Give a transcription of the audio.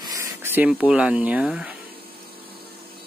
Kesimpulannya,